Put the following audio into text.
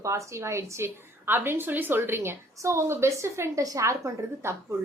Positive ஆயிடுச்சு அப்படின்னு சொல்லி சொல்றீங்க. ஸோ உங்க பெஸ்ட் ஃப்ரெண்ட்டை ஷேர் பண்றது தப்பு.